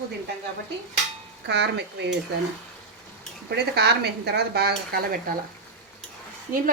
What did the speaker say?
తింటాం కాబట్టి కారం ఎక్కువ వేసాను. ఇప్పుడైతే కారం వేసిన తర్వాత బాగా కలబెట్టాలి. దీంట్లో.